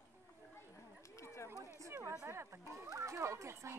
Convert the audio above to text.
こっちは誰だったっけ？今日はお客さん。